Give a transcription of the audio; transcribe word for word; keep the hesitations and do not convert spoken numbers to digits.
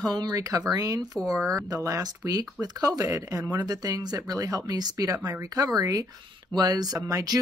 Home recovering for the last week with COVID, and one of the things that really helped me speed up my recovery was my juice.